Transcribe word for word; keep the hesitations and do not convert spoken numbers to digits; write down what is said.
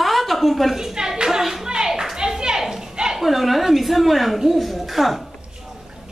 Ah, kapompa. Bwana unaona misemo ya nguvu. Ah.